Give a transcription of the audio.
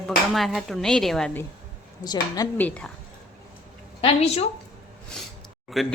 લગભગ અમારે હાટું નહીં રહેવા દે, હજુ નથી બેઠા. કાન વિશુ.